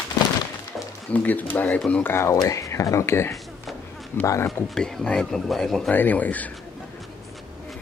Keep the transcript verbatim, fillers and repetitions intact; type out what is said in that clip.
M gen tout bagay pou nou ka wè. I don't care. M pa nan koupe. M pa nan bagay konsa anyways.